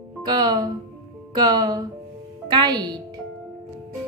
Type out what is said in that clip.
K, K, kite.